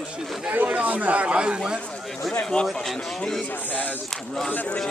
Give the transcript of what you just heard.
Report on that. I went through it, and she has run.